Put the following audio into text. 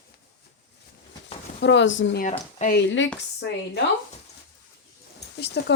Розмір L, XL. Ось така.